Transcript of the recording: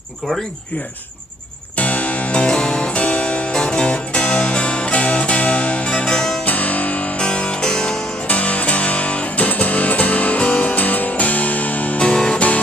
Recording? Yes.